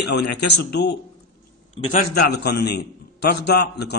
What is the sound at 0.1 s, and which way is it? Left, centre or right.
Speech, left.